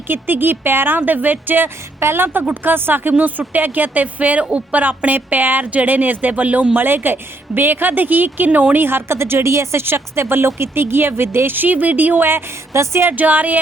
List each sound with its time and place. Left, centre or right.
0.1 s a woman's voice: right
6.7 s a woman's voice: right
9.8 s speech: right
12.7 s a woman's voice: right
13.1 s a woman's voice: right